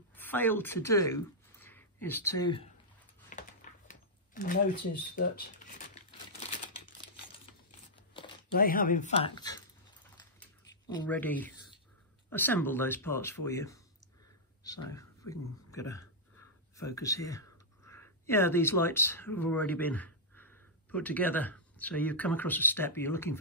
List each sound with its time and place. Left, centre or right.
0.1 s speech: centre
3.3 s a sound: centre
5.1 s speech: left
8.5 s speech: left
11.0 s speech: centre